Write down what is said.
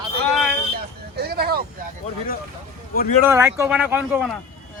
ওর ভিডিওটা লাইক করবা না, কমেন্ট করবা না।